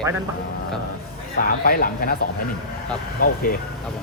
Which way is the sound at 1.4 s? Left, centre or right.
Left.